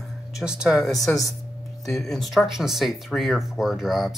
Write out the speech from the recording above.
Just it says, the instructions say 3 or 4 drops.